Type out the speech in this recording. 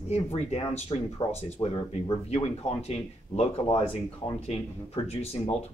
Every downstream process, whether it be reviewing content, localizing content, producing multiple